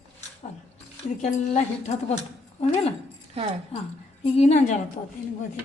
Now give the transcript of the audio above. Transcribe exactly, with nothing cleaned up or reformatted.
ಅಲ್ಲ, ಇದಕ್ಕೆಲ್ಲ ಹಿಟ್ಟು ಹತ್ಕೋತು, ಹೌದಿಲ್ಲ? ಹಾಂ. ಹಾಂ, ಈಗ ಇನ್ನೊಂದು ಜರ ತೊಗೋತೀನಿ ಗೋಧಿ.